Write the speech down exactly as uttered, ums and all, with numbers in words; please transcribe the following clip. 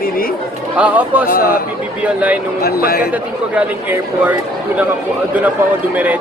B B? Ah, opo, sa P B B Online. Nung Online. Pagkadating ko galing airport, doon na, po, doon na po ako dumiretso.